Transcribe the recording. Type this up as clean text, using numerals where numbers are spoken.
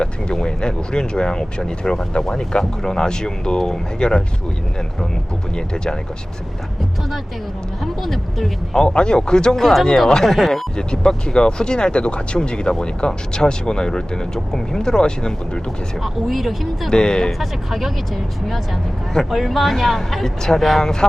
같은 경우에는 후륜 조향 옵션이 들어간다고 하니까 그런 아쉬움도 좀 해결할 수 있는 그런 부분이 되지 않을까 싶습니다. 유턴할 때 그러면 한 번에 못 돌겠네요. 아니요, 그 정도는 아니에요. 그 정도는 아니에요? 이제 뒷바퀴가 후진할 때도 같이 움직이다 보니까 주차하시거나 이럴 때는 조금 힘들어 하시는 분들도 계세요. 아, 오히려 힘들어요? 네. 사실 가격이 제일 중요하지 않을까요? 얼마냐? 이 차량.